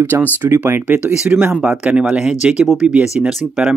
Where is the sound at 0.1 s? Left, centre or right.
Right.